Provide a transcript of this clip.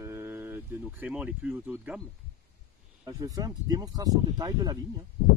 De nos crémants les plus haut de gamme. Je vais faire une petite démonstration de taille de la vigne.